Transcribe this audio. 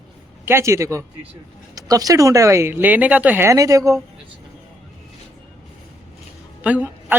क्या चाहिए तेरे को? कब से ढूंढ रहे भाई, लेने का तो है नहीं तेरे को भाई।